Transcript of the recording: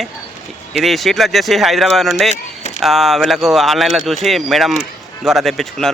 ఇది షీట్లు వచ్చేసి హైదరాబాద్ నుండి వీళ్ళకు ఆన్లైన్లో చూసి మేడం ద్వారా తెప్పించుకున్నారు.